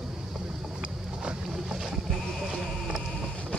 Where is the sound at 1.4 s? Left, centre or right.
Centre.